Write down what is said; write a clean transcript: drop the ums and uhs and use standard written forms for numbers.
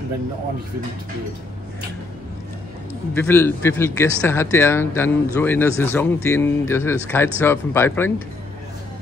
Wenn ordentlich Wind weht. Wie viele Gäste hat der dann so in der Saison, denen das Kitesurfen beibringt?